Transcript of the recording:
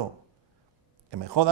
Que me jodan.